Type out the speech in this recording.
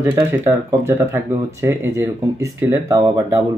যেটা সেটার কবজাটা থাকবে হচ্ছে এই যে এরকম স্টিলের, তাও আবার ডাবল।